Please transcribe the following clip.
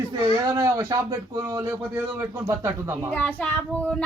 ఏదైనా ఒక షాప్ పెట్టుకోను లేకపోతే ఏదో పెట్టుకొని బతట్టుందమ్మా. ఇక షాపు.